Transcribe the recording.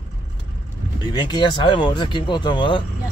Y bien que ya sabe moverse aquí en Cuauhtémoc, ¿verdad? Ya.